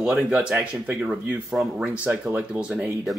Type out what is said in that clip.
Blood and Guts action figure review from Ringside Collectibles and AEW